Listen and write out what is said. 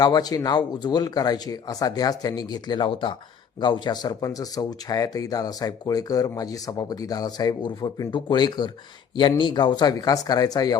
गावाचे नाव उज्ज्वल करायचे असा ध्यास त्यांनी घेतलेला होता. गावच्या सरपंच सौ छायाताई दादासाहेब कोळेकर, माजी सभापती दादासाहेब उर्फ पिंटू कोळेकर यांनी गावचा विकास करायचा या.